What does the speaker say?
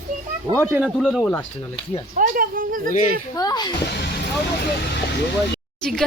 ও টেনে তুলে নেবো লাস্টে, নাহলে কি আছে। জিজ্ঞাসা।